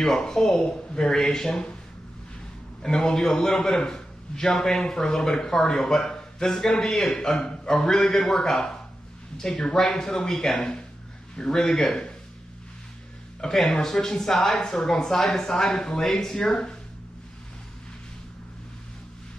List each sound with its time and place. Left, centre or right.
0.0 s a man's voice: centre
0.6 s a man's voice: left
2.8 s a man's voice: centre
10.6 s a man's voice: left
13.4 s a man's voice: centre